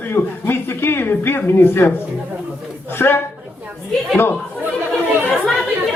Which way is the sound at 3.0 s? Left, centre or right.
Left.